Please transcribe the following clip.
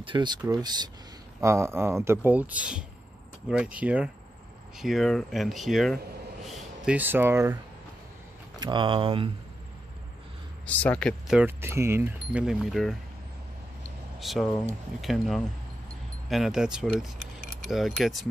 Two screws, the bolts right here, here and here. These are socket 13 millimeter, so you can, and that's what it gets.